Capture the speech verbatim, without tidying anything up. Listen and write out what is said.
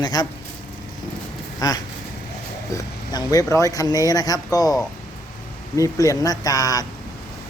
นะครับ อ่ะ อย่างเวฟร้อยคันนี้นะครับ ก็ มีเปลี่ยนหน้ากาก